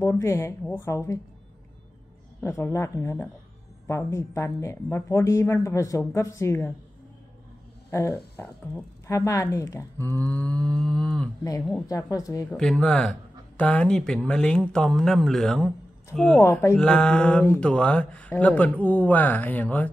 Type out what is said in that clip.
บนเพ่แห หัวเข่าเพ่ แล้วก็ลากอย่างนั้นน่ะ เป่านี่ปันเนี่ย มันพอดีมันผสมกับเสื่อผ้าม่านนี่กะ แม่ฮู้จักพระสวยก็ เป๋นว่าต๋านี่เป๋นมะเร็งต่อมน้ำเหลือง ทั่วไปหมดเลย ลามตั๋ว แล้วเปิ้นอู้ว่าอะหยังว่า